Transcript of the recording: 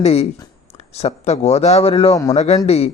సప్త గోదావరిలో మునగండి.